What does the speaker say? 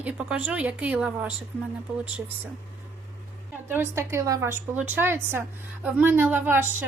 І покажу, який лавашик в мене получився. Ось такий лаваш получається. В мене лаваш.